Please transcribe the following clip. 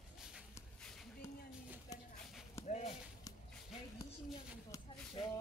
200년이니까는 120년은 더 살으셔야.